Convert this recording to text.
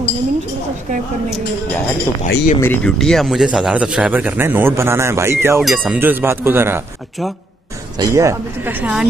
Subscribe करने के लिए। यार तो भाई ये मेरी ड्यूटी है, अब मुझे 1000 सब्सक्राइबर करना है, नोट बनाना है भाई, क्या हो गया, समझो इस बात को जरा। अच्छा सही है। अभी तो पैसे।